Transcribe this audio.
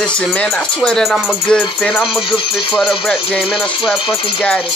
Listen, man, I swear that I'm a good fit. I'm a good fit for the rap game, and I swear I fucking got it.